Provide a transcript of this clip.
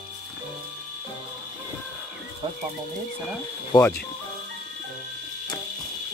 Pode pôr a mão nele, será? Pode.